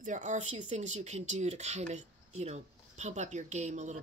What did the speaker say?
There are a few things you can do to kind of, pump up your game a little.